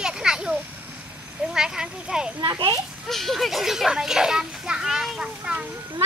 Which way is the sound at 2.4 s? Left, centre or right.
Right.